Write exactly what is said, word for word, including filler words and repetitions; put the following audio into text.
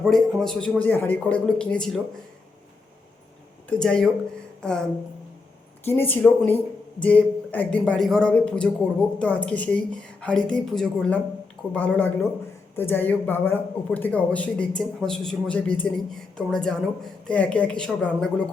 তারপরে আমার শ্বশুরমশাই হাঁড়ি কড়াইগুলো কিনেছিল। তো যাই হোক, কিনেছিল উনি যে একদিন বাড়িঘর হবে পুজো করব, তো আজকে সেই হাঁড়িতেই পুজো করলাম, খুব ভালো লাগলো। তো যাই হোক, বাবা ওপর থেকে অবশ্যই দেখছেন, আমার শ্বশুরমশাই বেঁচে নেই, তোমরা জানো। তো একে একে সব রান্নাগুলো।